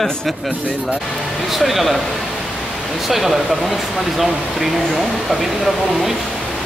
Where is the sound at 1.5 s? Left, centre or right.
Centre.